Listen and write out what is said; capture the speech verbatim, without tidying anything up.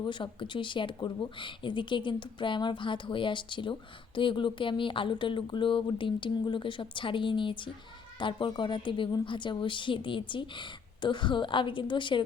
সব কিছুই শেয়ার করব। এদিকে কিন্তু প্রায় আমার ভাত হয়ে আসছিল, তো এগুলোকে আমি আলু টালুগুলো, ডিম টিমগুলোকে সব ছাড়িয়ে নিয়েছি। তারপর কড়াতে বেগুন ভাজা বসিয়ে দিয়েছি। তো আমি কিন্তু সেরকম।